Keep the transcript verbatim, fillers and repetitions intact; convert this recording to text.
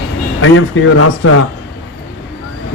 IFTU రాష్ట్ర.